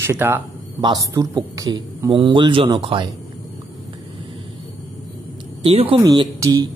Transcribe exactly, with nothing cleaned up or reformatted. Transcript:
সেটা বাস্তুর পক্ষে মঙ্গলজনক হয়। এরকমই একটি।